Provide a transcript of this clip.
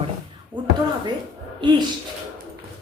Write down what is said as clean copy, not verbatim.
উত্তর হবে ইস্ট।